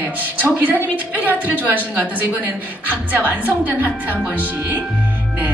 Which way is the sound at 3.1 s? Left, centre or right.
Right.